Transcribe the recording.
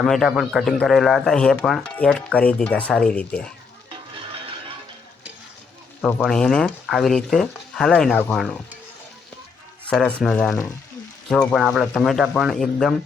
ટમેટાં પણ કટિંગ કરેલા હતા, એ પણ એડ કરી દીધા સારી રીતે. તો પણ એને આવી રીતે હલાવી નાખવાનું સરસ મજાનું. જો પણ આપણા ટમેટાં પણ એકદમ.